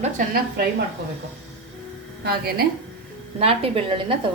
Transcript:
ಚೆನ್ನಾಗಿ ಫ್ರೈ ಮಾಡ್ಕೋಬೇಕು. ಹಾಗೆಯೇ ನಾಟಿ ಬೆಳ್ಳುಳ್ಳಿನ.